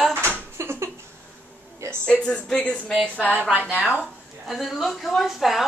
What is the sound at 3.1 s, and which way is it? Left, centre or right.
Speech, left.